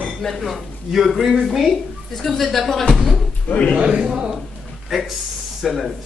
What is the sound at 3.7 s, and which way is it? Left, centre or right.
Speech, right.